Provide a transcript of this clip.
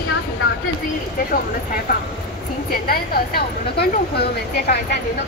邀请到郑经理接受我们的采访，请简单的向我们的观众朋友们介绍一下您的。